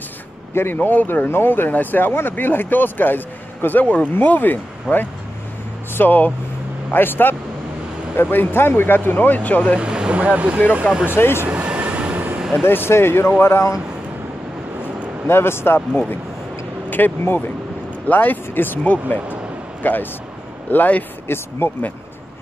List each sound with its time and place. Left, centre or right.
0.6 s speech: left
4.9 s speech: centre
5.9 s speech: left
9.8 s speech: centre
11.5 s vehicle: right
12.4 s a sound: centre
12.6 s speech: left
15.2 s speech: left